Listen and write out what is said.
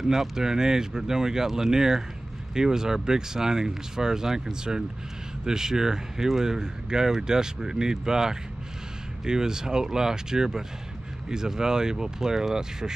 Getting up there in age, but then we got Lanier. He was our big signing as far as I'm concerned this year. He was a guy we desperately need back. He was out last year, but he's a valuable player, that's for